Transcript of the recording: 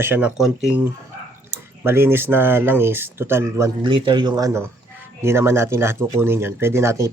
Siya ng konting malinis na langis. Total 1 liter yung ano. Hindi naman natin lahat kukunin yun. Pwede natin.